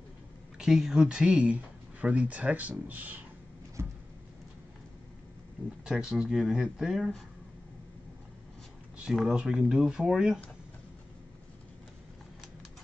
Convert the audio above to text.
Keke Coutee for the Texans. Texans getting a hit there. See what else we can do for you.